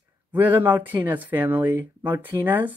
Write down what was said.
We're the Martinez family. Martinez?